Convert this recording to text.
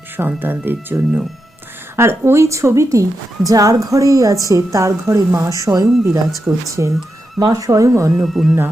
সন্তানদের জন্য। আর ওই ছবিটি যার ঘরেই আছে তার ঘরে মা স্বয়ং বিরাজ করছেন, মা স্বয়ং অন্নপূর্ণা।